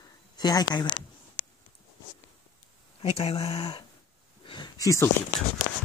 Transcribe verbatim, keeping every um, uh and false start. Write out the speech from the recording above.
Say hi, Kyra. Hi, Kyra. She's so cute.